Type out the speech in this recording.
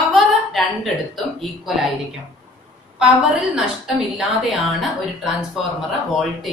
Power രണ്ടിടത്തും equal ആയിരിക്കും. പവറിൽ നഷ്ടമില്ലാതെയാണ് ഒരു ട്രാൻസ്ഫോർമർ വോൾട്ടേജ്.